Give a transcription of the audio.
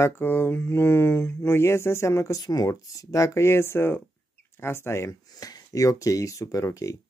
Dacă nu ies, înseamnă că sunt morți. Dacă ies, asta e. E ok, super ok.